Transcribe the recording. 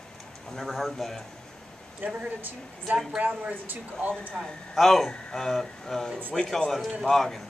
I've never heard that. Never heard of toque? Zac Brown wears a toque all the time. Oh, we call that a toboggan.